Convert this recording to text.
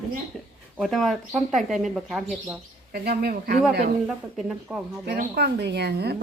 โอ้แต่ว่าความตั้งใจแม่นบักขามเฮ็ดบ่ เป็นยอมแม่บักขาม หรือว่าเป็นแล้วเป็นน้ำกล้องเฮาบ่ เป็นน้ำกล้องหรือหยัง